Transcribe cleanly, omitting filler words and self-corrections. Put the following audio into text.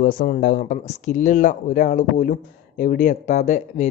ദിവസം ഉണ്ടാകും. അപ്പം സ്കില്ലുള്ള ഒരാൾ പോലും എവിടെയും എത്താതെ.